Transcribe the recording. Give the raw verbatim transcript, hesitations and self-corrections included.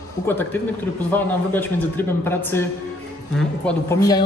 Układ aktywny, który pozwala nam wybrać między trybem pracy układu pomijającego.